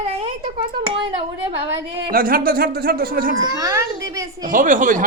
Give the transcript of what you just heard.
এই তো কত ময়লা, ওরে বাবা রে। না, ঝাড় দাও, ঝাড় দাও, ঝাড় দাও, শোনো, ঝাড় দাও। ঝাড় দেবে সে। হবে হবে।